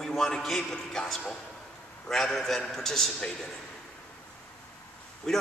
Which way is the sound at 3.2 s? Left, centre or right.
Centre.